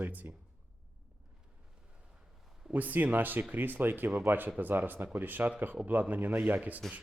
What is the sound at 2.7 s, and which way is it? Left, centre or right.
Speech, right.